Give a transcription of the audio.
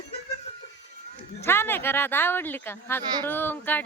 छान आहे का राधा? आवडली का? हात भरून काढ.